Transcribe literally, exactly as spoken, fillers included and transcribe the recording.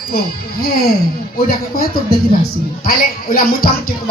হ্যাঁ, ওইটাকে কয়ে তোর দেখিবা আসিবে। তাহলে ওলা মোটামুটি।